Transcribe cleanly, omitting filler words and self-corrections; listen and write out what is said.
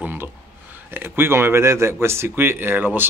Punto. Qui come vedete questi qui lo posso